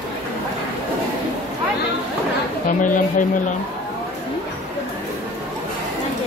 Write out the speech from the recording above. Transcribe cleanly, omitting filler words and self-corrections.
25, 25.